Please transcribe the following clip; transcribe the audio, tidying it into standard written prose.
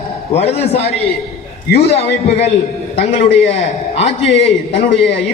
வலதுசாரி யூத அமைப்புகள் தங்களுடைய ஆட்சியை தன்னுடைய